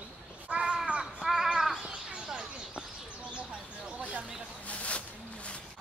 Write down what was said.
もうもはやそれはおばちゃんめがけて。